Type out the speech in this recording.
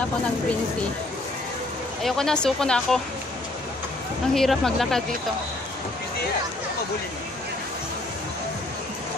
Ako ng green tea. Ayoko na, suko na ako. Ang hirap maglakad dito.